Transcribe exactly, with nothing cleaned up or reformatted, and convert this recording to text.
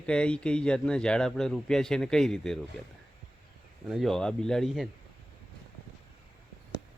કઈ કઈ જાતના ઝાડ આપણે રોપ્યા છે અને કઈ રીતે રોપ્યા હતા. અને જો આ બિલાડી છે ને.